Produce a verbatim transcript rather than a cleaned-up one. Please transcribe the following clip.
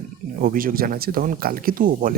অভিযোগ জানাচ্ছে, তখন কালকেতুও বলে।